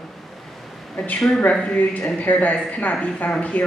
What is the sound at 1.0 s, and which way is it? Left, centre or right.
Speech, left.